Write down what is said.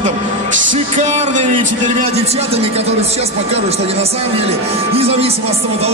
Шикарными четырьмя девчатами, которые сейчас покажут, что они на самом деле, независимо от стоматологии.